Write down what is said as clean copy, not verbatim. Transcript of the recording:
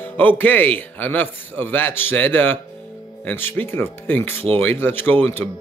Okay, enough of that said. And speaking of Pink Floyd, let's go into